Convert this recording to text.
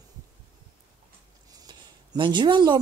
Nigerian.